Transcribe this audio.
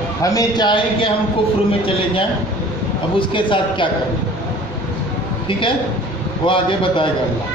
हमें चाहे कि हम कुफ्र में चले जाएं, अब उसके साथ क्या करें, ठीक है, वो आगे बताएगा अल्लाह।